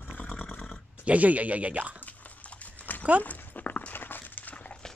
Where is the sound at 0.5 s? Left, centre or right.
Left.